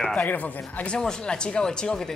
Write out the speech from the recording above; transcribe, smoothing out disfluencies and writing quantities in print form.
Aquí no funciona. Aquí somos la chica o el chico que te